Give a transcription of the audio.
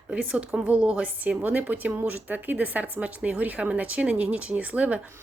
відсотком вологості. Вони потім можуть такий десерт смачний, горіхами начинені, гнічені сливи.